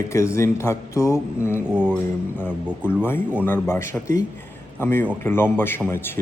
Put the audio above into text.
Cousin থাকতো ও বকুল ভাই, ওনার বাসাতেই আমি একটা লম্বা সময়।